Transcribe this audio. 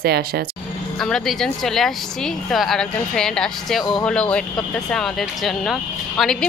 আসা। আমরা দুইজন চলে আসছি, তো আরেকজন ফ্রেন্ড আসছে, ও হলো ওয়েট করতেছে আমাদের জন্য। অনেকদিন।